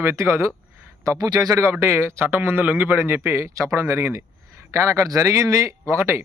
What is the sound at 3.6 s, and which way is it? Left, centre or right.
Speech, right.